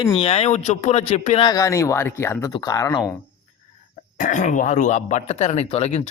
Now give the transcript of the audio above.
న్యాయం చొప్పున చెప్పినా కానీ వారికి అందదు. కారణం, వారు ఆ బట్టతెరని తొలగించు.